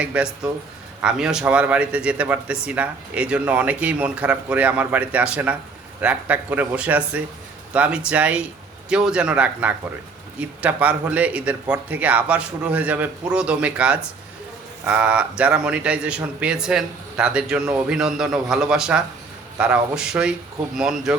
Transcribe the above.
ব্যস্ত, আমিও সবার বাড়িতে যেতে পারতেছি না, এই জন্য অনেকেই মন খারাপ করে আমার বাড়িতে আসে না, রাগ টাগ করে বসে আছে। তো আমি চাই কেউ যেন রাগ না করে। ঈদটা পার হলে ঈদের পর থেকে আবার শুরু হয়ে যাবে পুরো দমে কাজ। যারা মনিটাইজেশন পেয়েছেন তাদের জন্য অভিনন্দন ও ভালোবাসা। তারা অবশ্যই খুব মনোযোগ।